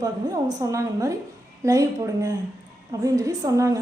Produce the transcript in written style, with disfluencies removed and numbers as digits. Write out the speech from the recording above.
பார்க்கும்போது அவங்க சொன்னாங்க, இந்த மாதிரி லைவ் போடுங்க அப்படின்னு சொல்லி சொன்னாங்க.